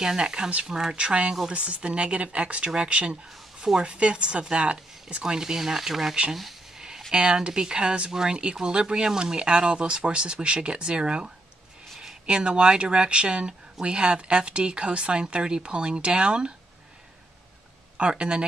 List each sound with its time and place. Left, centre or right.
0.0 s speech: centre
0.9 s speech: right
5.2 s speech: centre
7.1 s speech: right
12.3 s speech: right
17.9 s speech: right